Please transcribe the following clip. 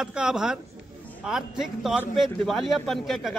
का आभार। आर्थिक तौर पे दिवालियापन के कगार।